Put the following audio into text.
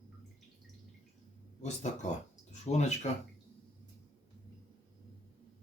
Ось така тушоночка.